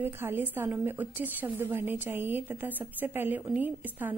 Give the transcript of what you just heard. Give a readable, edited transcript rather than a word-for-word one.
खाली स्थानों में उचित शब्द भरने चाहिए तथा सबसे पहले उन्हीं स्थानों।